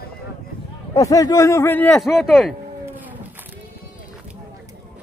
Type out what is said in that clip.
Essas duas novelinhas é sua, Tony?